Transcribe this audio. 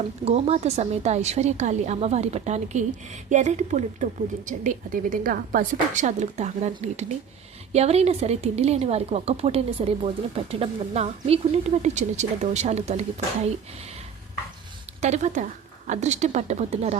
గోమాత సమేత ఐశ్వర్యకాళి అమ్మవారి పటానికి ఎర్రటి పూలతో పూజించండి. అదేవిధంగా పశుపక్షాదులకు తాగడానికి నీటిని, ఎవరైనా సరే తిండి లేని వారికి ఒక్క పూటైనా సరే భోజనం పెట్టడం వలన మీకున్నటువంటి చిన్న చిన్న దోషాలు తొలగిపోతాయి. తర్వాత అదృష్టం పట్టబోతున్న.